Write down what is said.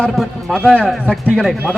மத சக்திகளை, மத